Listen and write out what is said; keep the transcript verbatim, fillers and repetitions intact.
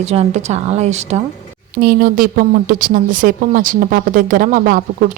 అంటే చాలా ఇష్టం. నేను దీపం ముట్టించినంతసేపు మా చిన్న పాప దగ్గర మా బాబు కూర్చో.